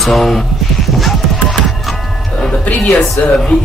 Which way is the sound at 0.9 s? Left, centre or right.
Centre.